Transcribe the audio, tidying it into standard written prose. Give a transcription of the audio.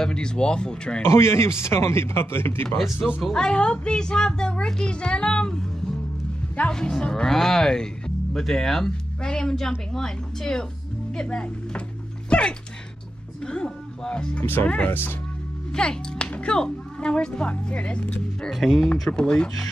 70s waffle train. Oh yeah, he was telling me about the empty boxes. It's still cool. I hope these have the rookies in them. That would be so cool. Right. Madame. Ready, I'm jumping. 1, 2, get back. 3. Boom. Classic. I'm so impressed. Okay, cool. Now where's the box? Here it is. Kane, Triple H.